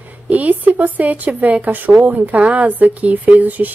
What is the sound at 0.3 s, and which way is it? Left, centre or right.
Speech, right.